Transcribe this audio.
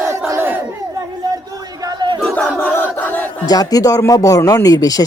জাতি, ধর্ম, বর্ণ নির্বিশেষে।